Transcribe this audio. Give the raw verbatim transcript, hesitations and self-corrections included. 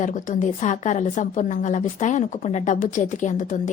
జరుగుతుంది. సహకారాలు సంపూర్ణంగా లభిస్తాయి. అనుకోకుండా డబ్బు చేతికి అందుతుంది.